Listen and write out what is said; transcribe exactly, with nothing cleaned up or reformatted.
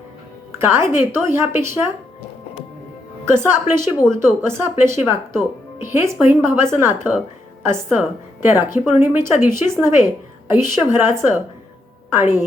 काय देतो ह्यापेक्षा कसं आपल्याशी बोलतो, कसं आपल्याशी वागतो, हेच बहीण भावाचं नातं असतं. त्या राखी पौर्णिमेच्या दिवशीच नव्हे, आयुष्यभराचं. आणि.